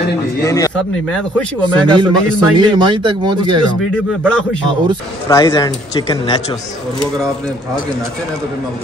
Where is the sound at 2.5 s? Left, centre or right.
Centre.